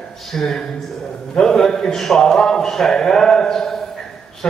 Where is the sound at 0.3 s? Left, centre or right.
Centre.